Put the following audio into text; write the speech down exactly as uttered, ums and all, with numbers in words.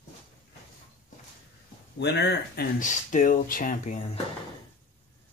Winner and still champion.